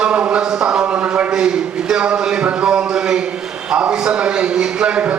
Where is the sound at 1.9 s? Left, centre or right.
Centre.